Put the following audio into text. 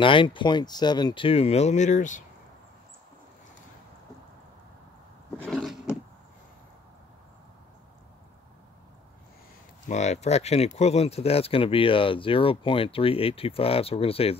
9.72 millimeters. My fraction equivalent to that's going to be 0.3825, so we're going to say it's